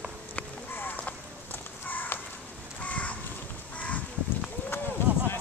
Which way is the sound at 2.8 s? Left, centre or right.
Left.